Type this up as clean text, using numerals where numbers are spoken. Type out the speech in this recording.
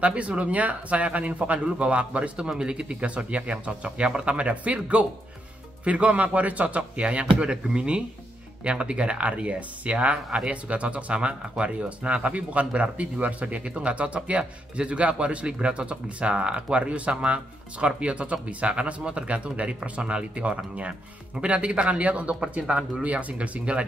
Tapi sebelumnya saya akan infokan dulu bahwa Aquarius itu memiliki 3 zodiak yang cocok. Yang pertama ada Virgo. Virgo sama Aquarius cocok ya. Yang kedua ada Gemini. Yang ketiga ada Aries ya. Aries juga cocok sama Aquarius. Nah, tapi bukan berarti di luar zodiak itu nggak cocok ya. Bisa juga Aquarius Libra cocok bisa. Aquarius sama Scorpio cocok bisa. Karena semua tergantung dari personality orangnya. Mungkin nanti kita akan lihat untuk percintaan dulu yang single-single.